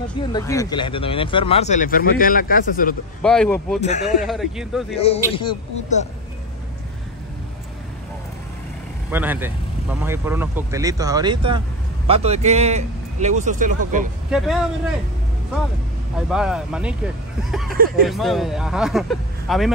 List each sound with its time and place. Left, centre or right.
0.3 s speech: centre
3.2 s speech: centre
3.8 s a man's voice: centre
4.2 s speech: centre
4.9 s speech: centre
9.1 s speech: centre; by 14.0 s right
14.3 s speech: centre
16.2 s speech: centre
17.6 s speech: right
18.0 s speech: centre